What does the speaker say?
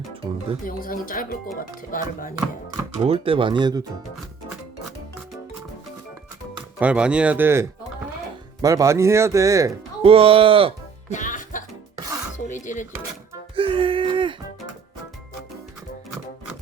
좋은데? 영상이 짧을 것 같아. 말을 많이 해야 돼. 먹을 때 많이 해도 돼. 말 많이 해야 돼. 말 많이 해야 돼. 우와. 소리 지르지 마.